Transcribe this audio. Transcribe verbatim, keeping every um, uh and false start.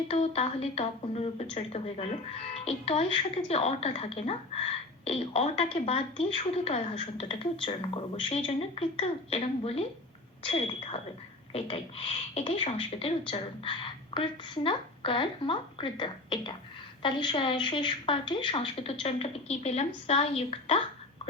তো তাহলে ত পূর্ণরূপে উচ্চারিত হয়ে গেল। এই তয়ের সাথে যে অটা থাকে না, এই অটাকে বাদ দিয়ে শুধু তয় হসন্তটাকে উচ্চারণ করব, সেই জন্য কৃত এরম বলে ছেড়ে দিতে হবে। এটাই এটাই সংস্কৃতের উচ্চারণ, কৃৎস্ন কর্ম কৃত। এটা তাহলে শেষ পার্টের সংস্কৃত উচ্চারণটা কি পেলাম? সা যুক্তা।